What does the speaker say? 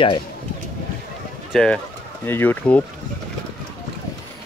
ญ่ เจอใน YouTube.